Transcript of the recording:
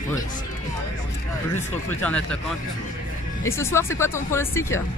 Ouais. Faut juste recruter un attaquant et puis c'est bon. Et ce soir, c'est quoi ton pronostic?